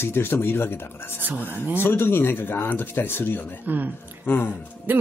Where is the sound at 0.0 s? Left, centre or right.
Left.